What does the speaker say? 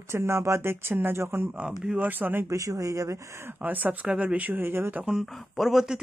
করছেন না বা দেখছেন না, যখন ভিউয়ার্স অনেক বেশি হয়ে যাবে, সাবস্ক্রাইবার বেশি হয়ে যাবে, তখন পরবর্তীতে।